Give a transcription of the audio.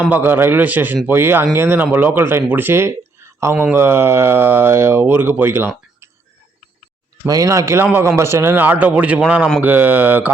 Kilambakkam railway station போய் அங்கேருந்து நம்ம லோக்கல் ட்ரெயின் பிடிச்சி அவங்கவுங்க ஊருக்கு போய்க்கலாம். மெயினாக கிளாம்பாக்கம் பஸ் ஸ்டாண்ட்லேருந்து ஆட்டோ பிடிச்சி போனால் நமக்கு.